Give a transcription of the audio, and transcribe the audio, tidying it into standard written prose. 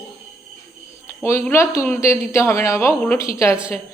ওইগুলো আর তুলতে দিতে হবে না বাবা, ওগুলো ঠিক আছে।